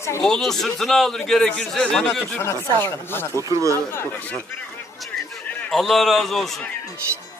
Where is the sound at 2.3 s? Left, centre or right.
Left.